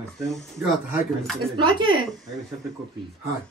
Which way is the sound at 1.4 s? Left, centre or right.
Centre.